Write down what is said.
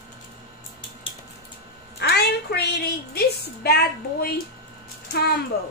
I'm creating this bad boy combo.